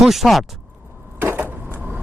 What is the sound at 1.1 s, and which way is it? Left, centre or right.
Vehicle, right.